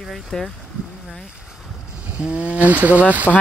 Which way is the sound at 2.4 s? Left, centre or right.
Right.